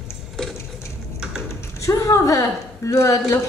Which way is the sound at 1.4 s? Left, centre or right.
Left.